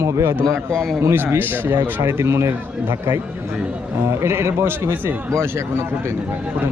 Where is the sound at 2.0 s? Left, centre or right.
Right.